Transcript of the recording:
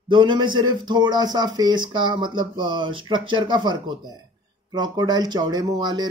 दोनों में सिर्फ थोड़ा सा फेस का मतलब स्ट्रक्चर का फर्क होता है। क्रोकोडाइल चौड़े मुंह वाले।